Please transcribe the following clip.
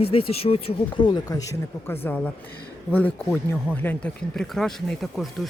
Мені здається, що цього кролика ще не показала великоднього. Глянь, так він прикрашений, також дуже.